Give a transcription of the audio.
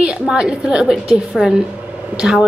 It might look a little bit different to how I